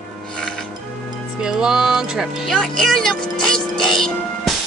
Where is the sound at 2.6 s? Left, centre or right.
Centre.